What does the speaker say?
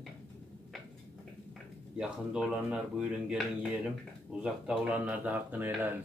Yakında olanlar buyurun gelin yiyelim. Uzakta olanlar da hakkını helal.